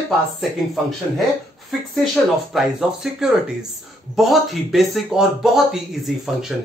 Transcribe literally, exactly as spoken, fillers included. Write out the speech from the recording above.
पास second function है fixation of price of securities. बहुत ही basic और बहुत ही इजी फंक्शन।